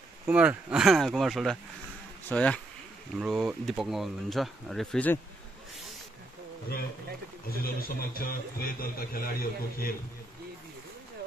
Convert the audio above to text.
कुमार कुमार सोल्टा। सो या हाम्रो दिपक हुनुहुन्छ रेफ्री चाहिँ। र हजुरहरू समक्ष दुवै दलका खेलाडीहरूको खेल।